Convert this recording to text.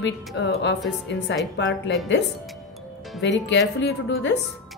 Bit of its inside part like this. Very carefully you have to do this.